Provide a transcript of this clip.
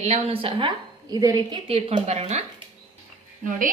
ಎಲ್ಲವನ್ನು ಸಹ ಇದೇ ರೀತಿ ತೀಡ್ಕೊಂಡು ಬರೋಣ. ನೋಡಿ.